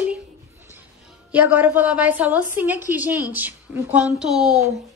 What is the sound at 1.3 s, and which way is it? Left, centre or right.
A woman's voice, centre.